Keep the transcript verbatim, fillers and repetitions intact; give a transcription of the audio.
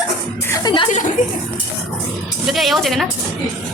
না দিলাম, যদি এও চেনে না।